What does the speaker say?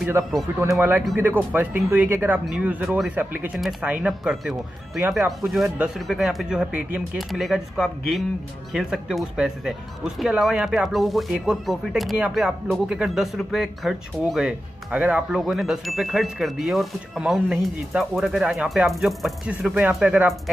ज़्यादा प्रॉफिट होने वाला है। क्योंकि देखो फर्स्ट थिंग तो ये कि अगर आप न्यू यूज़र हो और इस एप्लीकेशन में साइन अप करते हो तो यहाँ पे आपको जो है 10 रुपये का यहाँ पे जो है पेटीएम कैश मिलेगा, जिसको आप गेम खेल सकते हो उस पैसे से। उसके अलावा यहाँ पे आप लोगों को एक और प्रॉफिट है कि यहाँ पे आप लोगों के अगर 10 रुपये खर्च हो गए, अगर आप लोगों ने 10 रुपये खर्च कर दिए और कुछ अमाउंट नहीं जीता, और अगर यहाँ पे आप जो 25 रुपये यहाँ पे अगर आप